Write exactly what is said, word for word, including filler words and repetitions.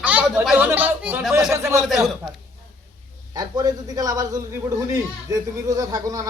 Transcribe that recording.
ওই যে ওনে বা- তোর বউয়ের কাছে মাপ চাও। এরপরে যদি কাল আবার যদি রিপোর্ট শুনি যে তুমি রোজা থাকো না।